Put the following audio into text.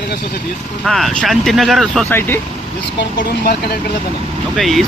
हां, Shantinagar society. इस्कॉनकडून market जाताना. Okay.